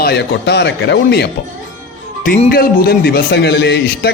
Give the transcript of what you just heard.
കൊട്ടാരക്കര ഉണ്ണിയപ്പം. തിങ്കൾ ബുധൻ ദിവസങ്ങളിലെ ഇഷ്ട.